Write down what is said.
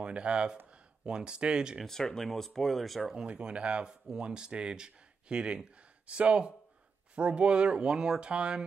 Going to have one stage, and certainly most boilers are only going to have one stage heating. So for a boiler, one more time,